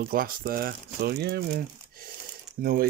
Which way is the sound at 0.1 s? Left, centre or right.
Right.